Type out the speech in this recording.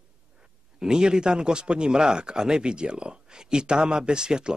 Nije li dan Gospodnji mrak, a ne vidjelo, i tama bez svjetlosti?